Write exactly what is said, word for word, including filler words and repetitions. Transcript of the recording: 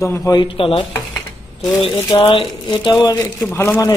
একদম white colour. তো এটা এটাও আর একটু ভালো মানের।